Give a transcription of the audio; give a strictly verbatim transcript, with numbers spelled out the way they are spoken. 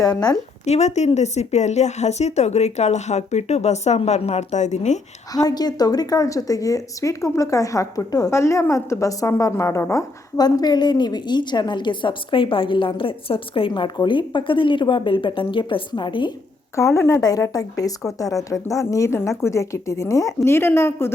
Channel. ಇವತ್ತಿನ ರೆಸಿಪಿಯಲ್ಲಿ ಹಸಿ ತೊಗರಿಕಾಳು ಹಾಕಿಬಿಟ್ಟು ಬಸ್ಸಾಂಬಾರು ಮಾಡ್ತಾಯಿದ್ದೀನಿ. ಹಾಗೆ ತೊಗರಿಕಾಳು ಜೊತೆಗೆ ಸ್ವೀಟ್ ಕುಂಬಳಕಾಯಿ ಹಾಕ್ಬಿಟ್ಟು ಪಲ್ಯ ಮತ್ತು ಬಸ್ಸಾಂಬಾರು ಮಾಡೋಣ. ಒಂದು ವೇಳೆ ನೀವು ಈ ಚಾನಲ್ಗೆ ಸಬ್ಸ್ಕ್ರೈಬ್ ಆಗಿಲ್ಲ ಅಂದರೆ ಸಬ್ಸ್ಕ್ರೈಬ್ ಮಾಡ್ಕೊಳ್ಳಿ, ಪಕ್ಕದಲ್ಲಿರುವ ಬೆಲ್ ಬಟನ್ಗೆ ಪ್ರೆಸ್ ಮಾಡಿ. ಕಾಳನ್ನು ಡೈರೆಕ್ಟಾಗಿ ಬೇಯಿಸ್ಕೋತಾ ಇರೋದ್ರಿಂದ ನೀರನ್ನು ಕುದಿಯೋಕ್ಕಿಟ್ಟಿದ್ದೀನಿ. ನೀರನ್ನು ಕುದು.